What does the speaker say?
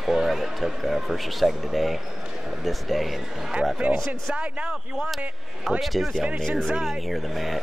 Cora that took first or second today, this day in Greco. Finish inside now if you want it. Coach Tisdale narrating here the match.